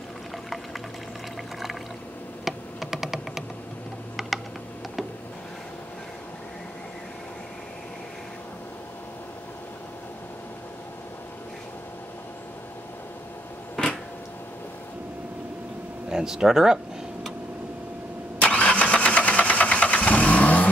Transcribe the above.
And start her up.